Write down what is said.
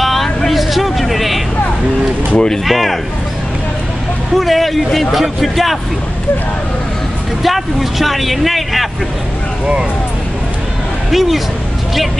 But his children are there. Word is bond. Who the hell you think killed Gaddafi? Gaddafi was trying to unite Africa. He was getting